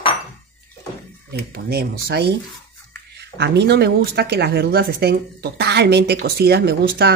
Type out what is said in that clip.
Le ponemos ahí. A mí no me gusta que las verduras estén totalmente cocidas, me gusta.